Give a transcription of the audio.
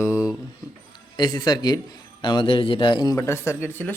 AC circuit, আমাদের যেটা inverter circuit ছিল।